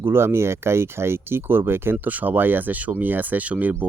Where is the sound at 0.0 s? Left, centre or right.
Right.